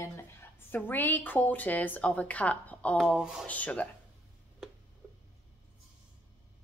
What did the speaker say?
3/4 of a cup of sugar.